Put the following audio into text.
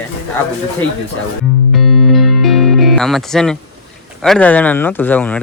આ બધું થઈ ગયું છે આવું. આમાંથી છે ને અડધા જણા નહોતું જવાનું.